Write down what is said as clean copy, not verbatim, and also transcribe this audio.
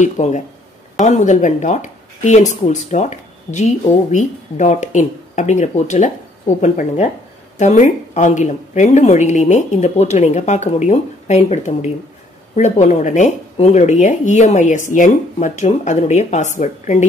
போங்க. naanmudhalvan.tnschools.gov.in அப்படிங்கிற போர்ட்டலை open பண்ணுங்க. தமிழ், ஆங்கிலம் ரெண்டு மொழியிலையுமே இந்த போர்ட்டலை நீங்க பார்க்க முடியும், பயன்படுத்த முடியும். உள்ள போன உடனே உங்களுடைய EMIS எண் மற்றும் அதனுடைய பாஸ்வேர்ட் ரெண்டையும்.